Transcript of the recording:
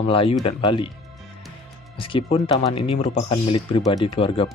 Melayu dan Bali. Meskipun taman ini merupakan milik pribadi keluarga.